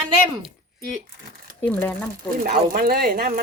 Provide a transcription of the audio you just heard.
เล่ม พิมพ์แลนน้ำกล พิมพ์เอามันเลยน้ำ